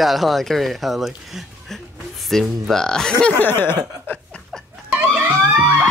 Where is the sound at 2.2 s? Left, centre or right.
Centre.